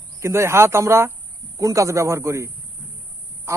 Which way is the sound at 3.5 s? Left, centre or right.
Right.